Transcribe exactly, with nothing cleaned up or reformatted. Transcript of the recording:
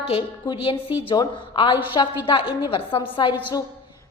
K, Kurian C John, Ayisha Fida എന്നിവർ സംസാരിച്ചു.